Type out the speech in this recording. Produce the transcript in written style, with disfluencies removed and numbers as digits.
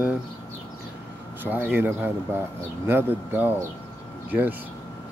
So I end up having to buy another dog just